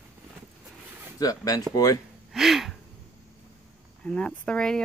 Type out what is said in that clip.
What's up, bench boy? And that's the radio.